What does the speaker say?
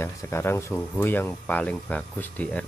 Sekarang suhu yang paling bagus di air.